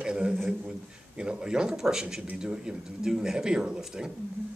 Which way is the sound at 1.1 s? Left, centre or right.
Centre.